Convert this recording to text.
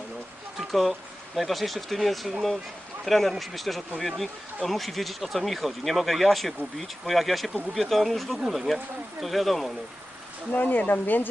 No. Tylko najważniejsze w tym jest, no, trener musi być też odpowiedni, on musi wiedzieć, o co mi chodzi. Nie mogę ja się gubić, bo jak ja się pogubię, to on już w ogóle, nie? To wiadomo, no. No nie, no między.